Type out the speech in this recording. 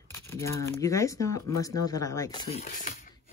Yum. You guys must know that I like sweets.